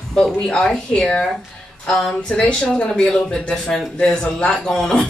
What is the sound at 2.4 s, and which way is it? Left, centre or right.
Speech, centre.